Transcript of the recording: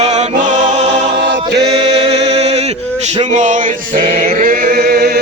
Мати, шмайсери.